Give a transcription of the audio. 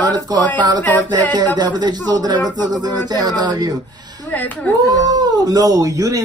Underscore follow us on Snapchat. That was you so that I took us in the chat with all of you. You had too much. Woo! No, you didn't.